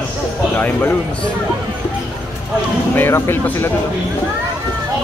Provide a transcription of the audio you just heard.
Flying balloons. May rappel pa sila doon.